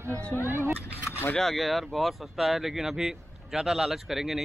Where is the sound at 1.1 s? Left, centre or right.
Left.